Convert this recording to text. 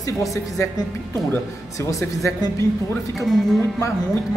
Se você fizer com pintura. Se você fizer com pintura, fica muito, mas muito.